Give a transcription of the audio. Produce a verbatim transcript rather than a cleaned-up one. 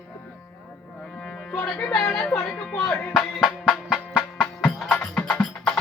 சொடக்கு மேல சொடக்கு போடுது.